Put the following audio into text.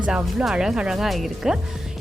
அவ்வளோ அழகழகாக இருக்குது.